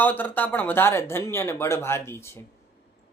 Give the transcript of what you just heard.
કરતા પણ વધારે ધન્ય અને બળભાદી છે.